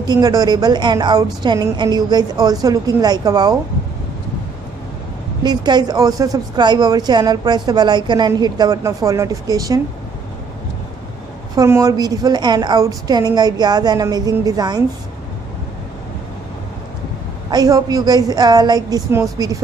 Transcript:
Looking adorable and outstanding, and you guys also looking like a wow. Please guys also subscribe our channel, press the bell icon and hit the button of all notification for more beautiful and outstanding ideas and amazing designs. I hope you guys like this most beautiful.